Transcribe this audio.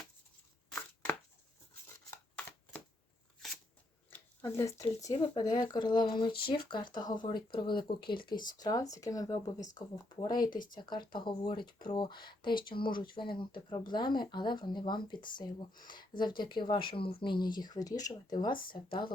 А для стрільців випадає королева мечів. Карта говорить про велику кількість справ, з якими ви обов'язково впораєтесь. Ця карта говорить про те, що можуть виникнути проблеми, але вони вам під силу. Завдяки вашому вмінню їх вирішувати, у вас все вдало.